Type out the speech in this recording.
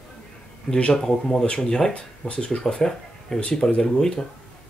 Déjà par recommandation directe, moi c'est ce que je préfère, mais aussi par les algorithmes.